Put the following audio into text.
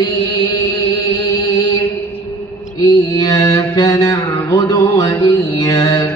إياك نعبد وإياك.